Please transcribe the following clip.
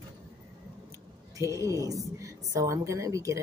Peace. So I'm gonna be getting